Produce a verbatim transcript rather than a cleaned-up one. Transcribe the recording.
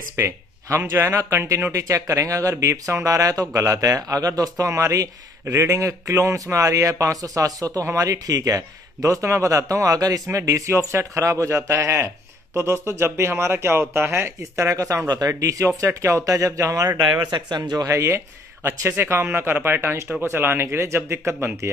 पे हम जो है ना कंटिन्यूटी चेक करेंगे। अगर बीप साउंड आ रहा है तो गलत है। अगर दोस्तों हमारी रीडिंग किलोम्स में आ रही है पाँच सौ सात सौ तो हमारी ठीक है। दोस्तों मैं बताता हूँ, अगर इसमें डीसी ऑफसेट खराब हो जाता है तो दोस्तों जब भी हमारा क्या होता है, इस तरह का साउंड होता है। डीसी ऑफसेट क्या होता है, जब जब हमारा ड्राइवर सेक्शन जो है ये अच्छे से काम ना कर पाए ट्रांजिस्टर को चलाने के लिए, जब दिक्कत बनती है।